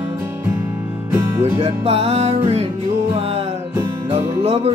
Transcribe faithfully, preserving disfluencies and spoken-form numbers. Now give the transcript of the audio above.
With that fire in your eyes, another lover.